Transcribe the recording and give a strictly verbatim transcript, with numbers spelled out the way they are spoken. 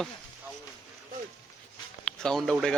সাউন্ডটা উঠে গেল।